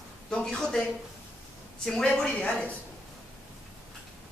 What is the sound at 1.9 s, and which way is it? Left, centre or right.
Speech, centre.